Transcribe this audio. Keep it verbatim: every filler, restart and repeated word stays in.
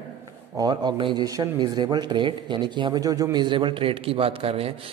और organisation measurable trait, यानी कि यहाँ पे जो जो मेजरेबल ट्रेट की बात कर रहे हैं।